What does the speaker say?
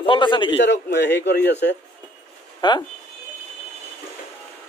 Fault আছে নেকি? বিচাৰক হেৰি কৰি আছে। হা।